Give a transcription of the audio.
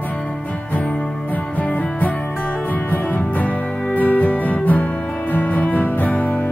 (no speech)